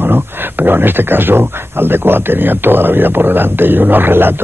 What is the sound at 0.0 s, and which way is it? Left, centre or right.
Speech, right.